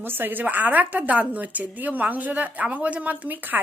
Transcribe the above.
সমস্যা হয়ে গেছে। আরো একটা দাঁত নড়ছে, দিয়ে মাংসটা আমাকে বলছে মা তুমি খাই।